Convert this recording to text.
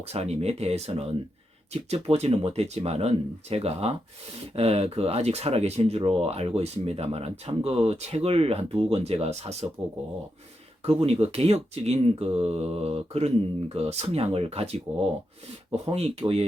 목사님에 대해서는 직접 보지는 못했지만은 제가 그 아직 살아계신 줄로 알고 있습니다만은 참 그 책을 한 두 권 제가 사서 보고 그분이 그 개혁적인 그런 그 성향을 가지고 홍익교회.